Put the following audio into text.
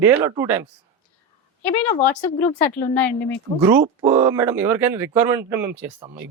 డేలో 2 టైమ్స్. ఏమైనా WhatsApp groups అట్లా ఉన్నాయండి మీకు? గ్రూప్ మేడం, ఎవరికైనా రిక్వైర్మెంట్ ఉంటే మేము చేస్తాము.